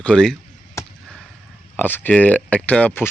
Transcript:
করি। আজকে একটা।